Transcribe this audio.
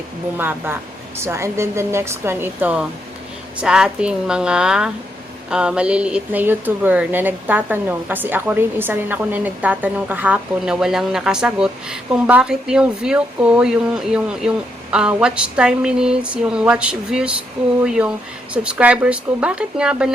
Bumaba. So, and then the next one ito, sa ating mga maliliit na YouTuber na nagtatanong, kasi ako rin, isa rin ako na nagtatanong kahapon na walang nakasagot kung bakit yung view ko, yung watch time minutes, yung watch views ko, yung subscribers ko, bakit nga ba.